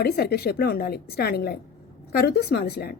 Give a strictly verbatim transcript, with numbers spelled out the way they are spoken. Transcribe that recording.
Circle షేప్లో ఉండాలి. Standing line, curve to small slant.